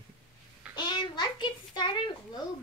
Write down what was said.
And let's get started on glow.